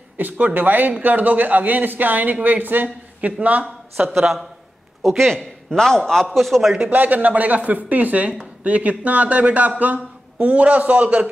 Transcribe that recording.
इसको डिवाइड कर दोगे अगेन इसके आयनिक वेट से, कितना? 17। ओके, now आपको इसको मल्टीप्लाई करना पड़ेगा 50 से, तो ये कितना आता है बेटा आपका? पूरा सॉल्व करके।